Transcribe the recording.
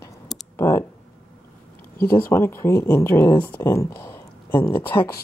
But you just want to create interest and the texture.